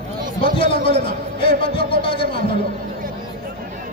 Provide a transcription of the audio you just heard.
Mbat yo langole na e mbat yo combat ke maafrelo.